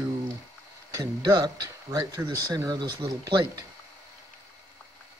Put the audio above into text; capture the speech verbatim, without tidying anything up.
Conduct right through the center of this little plate.